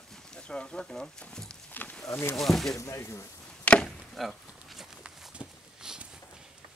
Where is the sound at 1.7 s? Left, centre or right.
Left.